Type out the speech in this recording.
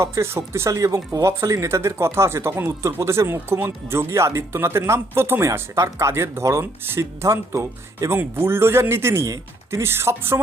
সবচেয়ে শক্তিশালী এবং প্রভাবশালী নেতাদের কথা আসে, তখন উত্তরপ্রদেশের মুখ্যমন্ত্রী যোগী আদিত্যনাথের নাম প্রথমে আসে। তার কাজের ধরন, সিদ্ধান্ত এবং বুলডোজার নীতি নিয়ে তিনি সবসময়।